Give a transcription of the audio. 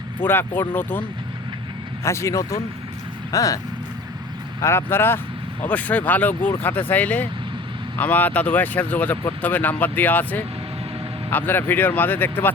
পুরা কোড় নতুন, হাসি নতুন। হ্যাঁ, আর আপনারা অবশ্যই ভালো গুড় খাতে চাইলে আমার দাদু ভাইয়ের সাথে যোগাযোগ করতে হবে, নাম্বার দেওয়া আছে, আপনারা ভিডিওর মাঝে দেখতে পাচ্ছেন।